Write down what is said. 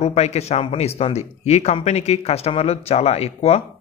రూపాయికే షాంపూని ఇస్తుంది. ఈ కంపెనీకి కస్టమర్లు చాలా ఎక్కువ.